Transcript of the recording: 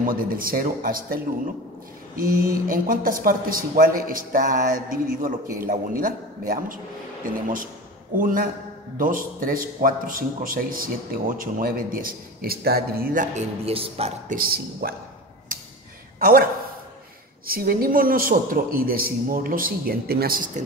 Desde el 0 hasta el 1. ¿Y en cuántas partes iguales está dividido lo que es la unidad? Veamos, tenemos 1, 2, 3, 4, 5, 6, 7, 8, 9, 10. Está dividida en 10 partes iguales. Ahora, si venimos nosotros y decimos lo siguiente, mi asistente.